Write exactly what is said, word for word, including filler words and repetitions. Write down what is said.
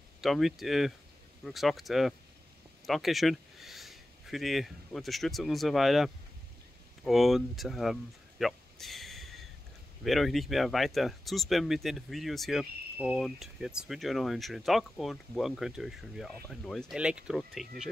Damit, äh, wie gesagt, äh, Dankeschön für die Unterstützung und so weiter. Und, ähm, ja, werde euch nicht mehr weiter zuspammen mit den Videos hier. Und jetzt wünsche ich euch noch einen schönen Tag und morgen könnt ihr euch schon wieder auf ein neues elektrotechnisches